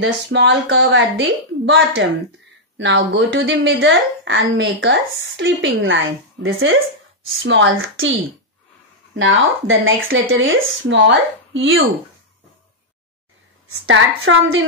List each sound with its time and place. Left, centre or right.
0.0 s a woman's voice: right
13.8 s speech: right